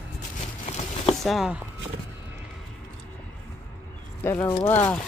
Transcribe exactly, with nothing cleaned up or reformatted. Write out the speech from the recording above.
Isa. Dalawa.